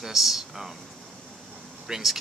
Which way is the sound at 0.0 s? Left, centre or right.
Centre.